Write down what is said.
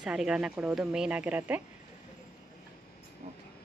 ಸ್ಯಾರಿಗಳನ್ನು ಕೊಡೋದು ಮೇನ್ ಆಗಿರುತ್ತೆ. ಓಕೆ.